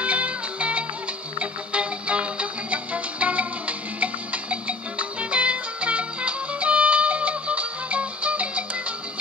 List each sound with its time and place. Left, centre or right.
0.0 s music: right